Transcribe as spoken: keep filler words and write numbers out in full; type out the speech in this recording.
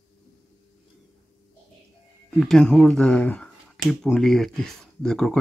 You can hold the clip only at this, the crocodile.